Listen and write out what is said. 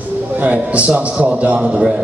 Alright, the song's called Dawn of the Red.